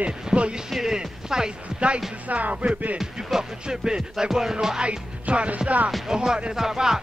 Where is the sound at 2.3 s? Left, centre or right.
Right.